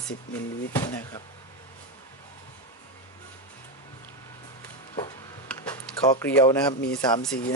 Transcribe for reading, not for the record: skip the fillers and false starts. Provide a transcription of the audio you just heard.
50 มิลลิลิตรนะครับ คอเกลียวนะครับมี3สี